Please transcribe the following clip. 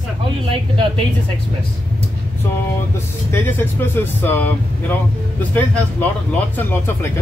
How you like the Tejas Express? So this Tejas Express is, this train has lots and lots of records.